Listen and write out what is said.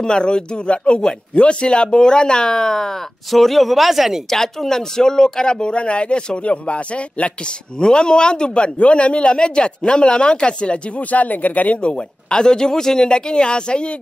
Marroo hedduu irra dhowwan. Yoo sila Booranaa soorii of baasanii, caaccuun namsiyolloo qara Booranaa jedhee soorii of baasee lakkise. Nu ammoo waan dubbannu, yoo nami lama ejjate, nam lamaan kan sila jifuu isaallee gargariin dhowwan. Atoo jifuu isin hin dhaqini haasayii.